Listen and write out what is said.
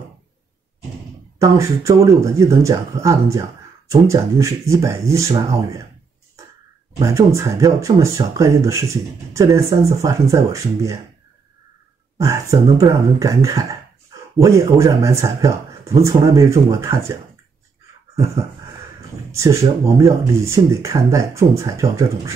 当时周六的一等奖和二等奖总奖金是110万澳元。买中彩票这么小概率的事情，接连三次发生在我身边，哎，怎能不让人感慨？我也偶尔买彩票，怎么从来没有中过大奖？呵呵，其实我们要理性的看待中彩票这种事。